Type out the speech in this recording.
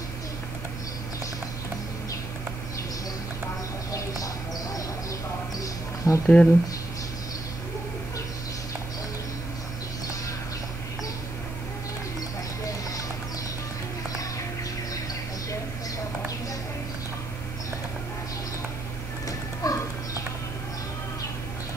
Hotel.